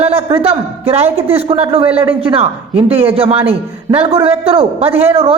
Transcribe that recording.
నెలల క్రితం కిరాయికి తీసుకున్నట్లు వెల్లడించిన ఇంటి యజమాని. నలుగురు వ్యక్తులు 15 రోజుల.